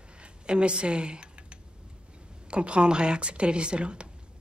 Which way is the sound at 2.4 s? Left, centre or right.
Right.